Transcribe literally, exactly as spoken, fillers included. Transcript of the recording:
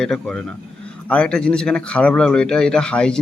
এটা করে না। আর একটা জিনিস এখানে খারাপ লাগলো, এটা এটা হাইজিন।